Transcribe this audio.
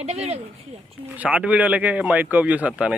Short వీడియోలకే మా ఎక్కువ views వస్తాయి.